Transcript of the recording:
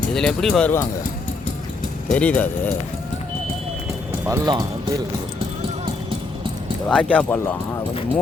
இதில் எப்படி வருவாங்க தெரியுதா? அது பள்ளம் எப்படி இருக்குது? இந்த வாய்க்கா பள்ளம் கொஞ்சம்.